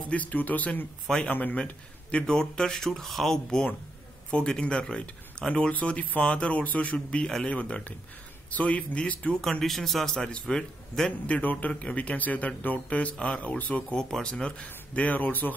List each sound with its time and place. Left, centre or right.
0.1 s speech: left
1.6 s speech: centre
5.7 s speech: left
9.3 s speech: centre
11.1 s speech: left
13.9 s speech: centre; by 15.5 s left